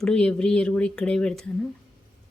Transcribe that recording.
ఇప్పుడు every year కూడా ఇక్కడే పెడతాను.